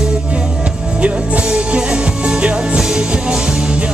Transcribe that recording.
You're taking, you're taking.